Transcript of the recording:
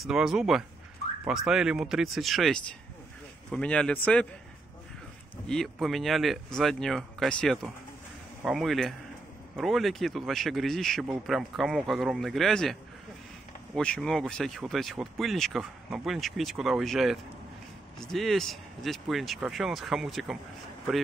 Два зуба, поставили ему 36. Поменяли цепь и поменяли заднюю кассету. Помыли ролики. Тут вообще грязище был, прям комок огромной грязи. Очень много всяких вот этих вот пыльничков. Но пыльничек, видите, куда уезжает. Здесь пыльничек вообще у нас хомутиком.